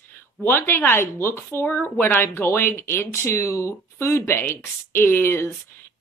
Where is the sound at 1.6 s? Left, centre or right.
Left.